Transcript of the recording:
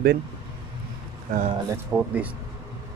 Let's put this.